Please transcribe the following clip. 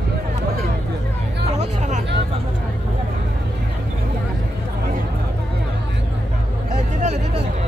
哎，对这里，对这里。